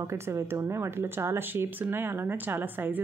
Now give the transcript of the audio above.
Lockets ఏవైతే ఉన్నాయో వాటిలో చాలా షేప్స్ ఉన్నాయి, అలానే చాలా సైజెస్.